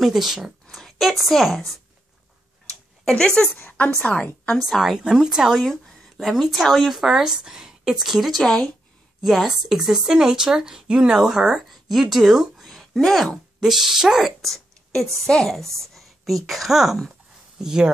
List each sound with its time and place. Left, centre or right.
0.0 s speech: centre
3.1 s a woman's voice: centre
4.6 s speech: centre
5.6 s speech: centre
9.2 s a woman's voice: centre
11.5 s speech: centre
12.6 s a sound: centre
13.6 s a woman's voice: centre
14.4 s a sound: centre
15.2 s speech: centre
15.5 s a woman's voice: centre